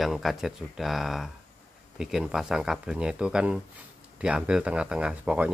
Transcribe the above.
Yang Kajet sudah bikin pasang kabelnya itu kan diambil tengah-tengah. Pokoknya.